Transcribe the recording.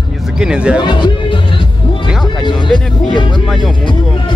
Music nenzirayo mu ndongo, naye akanyombe ne Fille gwemmanyi omuntu omu.